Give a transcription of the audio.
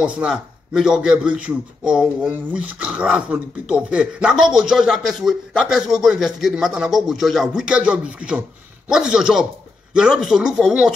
Now make you get breakthrough or on witchcraft from the pit of hell. Na God go judge that person wey go investigate the matter. Na God go judge am. Wicked job description. What is your job? Your job is to look for who want.